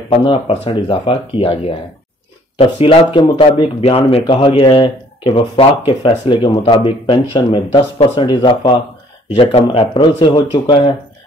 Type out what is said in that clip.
15% इजाफा किया गया है। तफसीलात के मुताबिक बयान में कहा गया है कि वफाक के फैसले के मुताबिक पेंशन में 10% इजाफा 1 अप्रैल से हो चुका है।